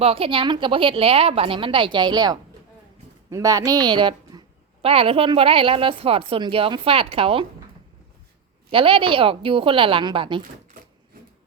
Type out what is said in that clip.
บอกเฮ็ดหยังมันก็บ่เฮ็ดแล้วบาดนี้มันได้ใจแล้ว บาดนี้เดี๋ยว ป้าเราทนบ่ได้แล้วเราถอดส่วนยองฟาดเขา ก็เลยได้ออกอยู่คนละหลังบาดนี้